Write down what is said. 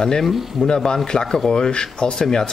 An dem wunderbaren Klackgeräusch aus dem Jahr